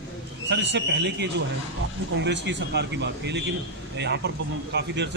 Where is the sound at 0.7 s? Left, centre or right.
Right.